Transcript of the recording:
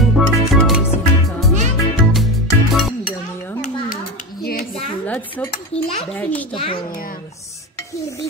This is our sinigang. Yummy, yummy. Yes. With lots of vegetables. He'll be